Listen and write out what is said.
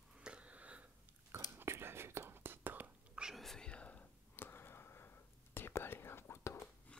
Comme tu l'as vu dans le titre, je vais déballer un couteau.